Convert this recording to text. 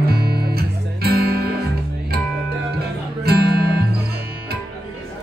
(no speech)